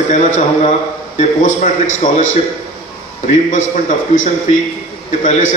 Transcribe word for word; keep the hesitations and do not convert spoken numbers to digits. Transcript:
कहना चाहूँगा कि post matric scholarship, reimbursement of tuition fee के पहले से।